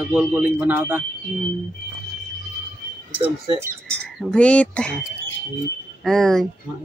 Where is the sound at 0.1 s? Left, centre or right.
Centre.